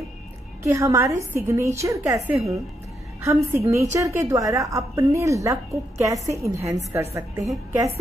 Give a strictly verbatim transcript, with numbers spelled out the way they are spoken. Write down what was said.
कि हमारे सिग्नेचर कैसे हों, हम सिग्नेचर के द्वारा अपने लक को कैसे इन्हेंस कर सकते हैं, कैसे।